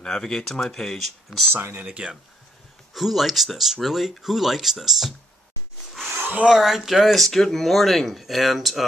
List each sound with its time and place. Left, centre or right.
0.0 s speech: centre
1.5 s speech: right
1.9 s speech: right
2.9 s speech: centre
6.0 s a sound: right
6.6 s speech: centre